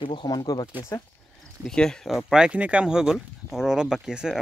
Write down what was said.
এইবোৰ সমানকৈ বাকী আছে। বিশেষ প্ৰায়খিনি কাম হৈ গ'ল আৰু অলপ বাকী আছে।